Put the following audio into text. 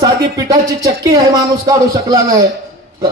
साधी पिठाची चक्की आहे माणूस काढू शकला नाही.